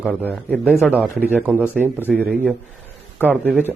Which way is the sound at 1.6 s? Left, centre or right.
Right.